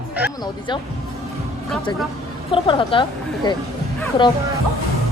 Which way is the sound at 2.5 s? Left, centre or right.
Centre.